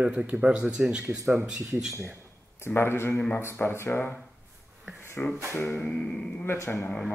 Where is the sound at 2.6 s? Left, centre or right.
Left.